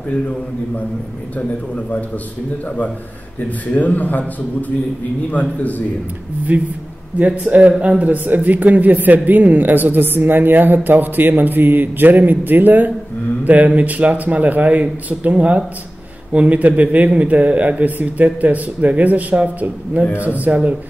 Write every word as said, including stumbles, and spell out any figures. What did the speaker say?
Abbildungen, die man im Internet ohne weiteres findet, aber den Film hat so gut wie, wie niemand gesehen. Wie, jetzt äh, anderes, wie können wir verbinden, also dass in ein Jahr taucht jemand wie Jeremy Deller, mhm. der mit Schlachtmalerei zu tun hat und mit der Bewegung, mit der Aggressivität der, der Gesellschaft, ne, ja. Soziale.